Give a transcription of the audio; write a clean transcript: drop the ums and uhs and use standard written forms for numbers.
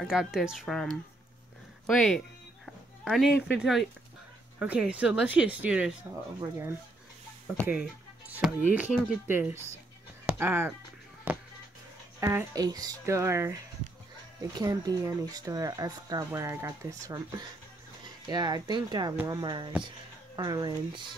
I got this from. Wait, I need to tell you. Okay, so let's just do this all over again. Okay, so you can get this at a store. It can't be any store. I forgot where I got this from. Yeah, I think at Walmart, Arlens.